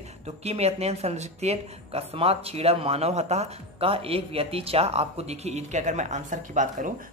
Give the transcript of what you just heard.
तो किम यत्नेन संरक्षित कस्मात् क्षीणम मानव हता का एक व्यति चा। आपको देखिए इनके अगर मैं आंसर की बात करूं।